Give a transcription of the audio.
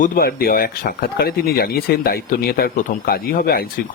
বুধবার দেওয়া এক সাক্ষাৎকারে তিনি জানিয়েছেন, দায়িত্ব নিয়ে তার প্রথম কাজই হবে আইন শৃঙ্খলা।